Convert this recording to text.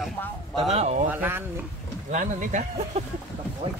ទៅណាអូ ឡាននេះ ឡាននេះតា។